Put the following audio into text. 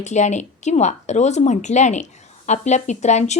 ऐकल्याने किंवा रोज म्हटल्याने आपल्या पितरांची.